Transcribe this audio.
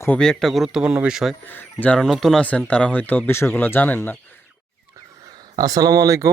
খুবই একটা গুরুত্বপূর্ণ বিষয়। যারা নতুন আছেন তারা হয়তো বিষয়গুলো জানেন না। আসসালামু আলাইকুম।